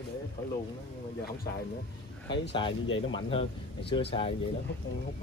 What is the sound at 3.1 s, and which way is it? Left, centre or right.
Speech, centre.